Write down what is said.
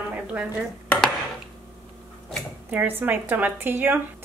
My blender. There's my tomatillo.